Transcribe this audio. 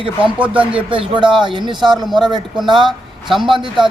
పంపొద్దు అని చెప్పేసి కూడా ఎన్నిసార్లు మొరబెట్టుకున్నా సంబంధిత.